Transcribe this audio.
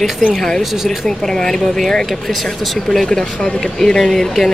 Richting huis, dus richting Paramaribo weer. Ik heb gisteren echt een superleuke dag gehad. Ik heb iedereen leren kennen.